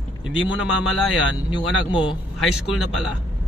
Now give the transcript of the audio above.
Hindi mo namamalayan, yung anak mo, high school na pala.